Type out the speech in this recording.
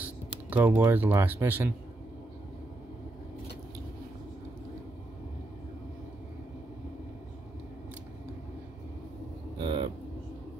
Clone Wars, The Last Mission.